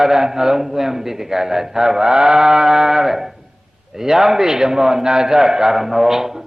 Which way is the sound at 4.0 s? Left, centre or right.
Centre.